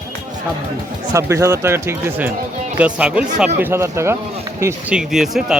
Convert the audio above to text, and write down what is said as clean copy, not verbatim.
26,000 টাকা ঠিক দিয়েছেন। এটা ছাগল 26,000 টাকা ঠিক দিয়েছে তার।